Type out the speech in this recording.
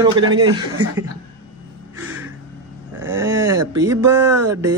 رک جانیاں۔ Happy birthday.